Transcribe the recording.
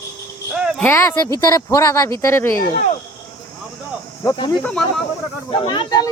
হ্যাঁ, সে ভিতরে ফোড়া তার ভিতরে রয়ে যায়। তুমি তো।